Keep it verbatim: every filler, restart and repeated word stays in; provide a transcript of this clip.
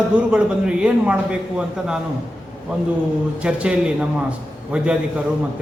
ದೂರುಗಳು ಬಂದರೆ ಏನು ಮಾಡಬೇಕು ಅಂತ ನಾನು ಒಂದು ಚರ್ಚೆಯಲ್ಲಿ ನಮ್ಮ ವೈದ್ಯಾಧಿಕಾರರು ಮತ್ತು.